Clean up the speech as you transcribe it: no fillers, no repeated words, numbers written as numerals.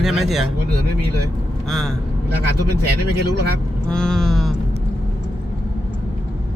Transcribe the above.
ใช่ไหมเสีย คนอื่นไม่มีเลย อ่า ราคาทุนเป็นแสนไม่มีใครรู้หรอกครับ อืม